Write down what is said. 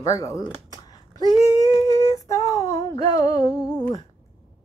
Virgo. Please don't go.